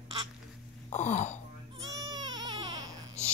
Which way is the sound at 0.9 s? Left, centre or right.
Left.